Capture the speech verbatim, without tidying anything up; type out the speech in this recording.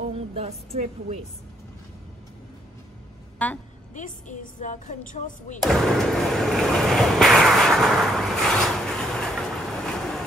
On the strip width. This is the control switch.